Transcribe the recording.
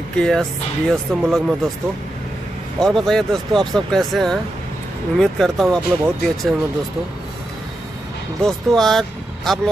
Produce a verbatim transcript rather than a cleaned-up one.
K S B S blog में दोस्तों। और बताइए दोस्तों, आप सब कैसे हैं? उम्मीद करता हूँ आप लोग बहुत ही अच्छे होंगे दोस्तों। दोस्तों आज आप लोग।